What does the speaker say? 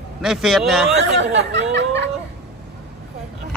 ในเฟซนะ โอ้ย 16 โอ้